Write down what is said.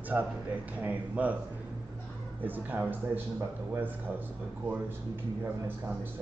Topic that came up is a conversation about the West Coast. Of course, we keep having this conversation.